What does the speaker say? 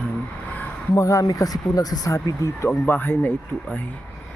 Marami kasi po nagsasabi dito ang bahay na ito ay